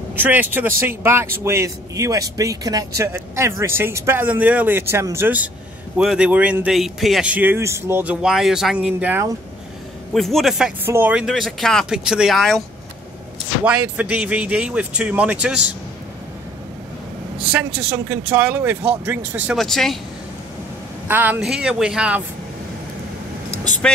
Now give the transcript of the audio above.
Trace to the seat backs with USB connector at every seat. It's better than the earlier Temsas where they were in the PSUs, loads of wires hanging down. With wood effect flooring, there is a carpet to the aisle. Wired for DVD with two monitors. Centre sunken toilet with hot drinks facility. And here we have space.